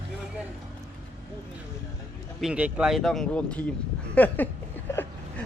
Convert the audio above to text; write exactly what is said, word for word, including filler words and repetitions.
วิ่งไกลๆต้องรวมทีม